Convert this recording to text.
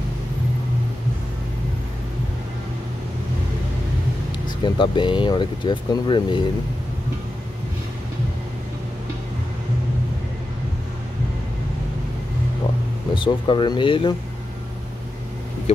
Esquentar bem, a hora que estiver ficando vermelho. Ó, começou a ficar vermelho. O que que eu